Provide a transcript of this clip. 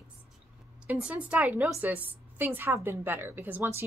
And since diagnosis, things have been better because once